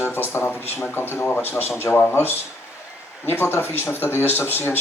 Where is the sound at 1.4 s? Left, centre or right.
Left.